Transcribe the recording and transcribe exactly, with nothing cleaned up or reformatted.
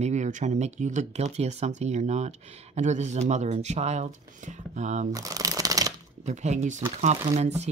Maybe they're trying to make you look guilty of something you're not. And or this is a mother and child. Um, they're paying you some compliments here.